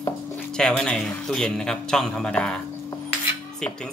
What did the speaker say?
แช่ไว้ในตู้เย็นนะครับ ช่องธรรมดา 10 ถึง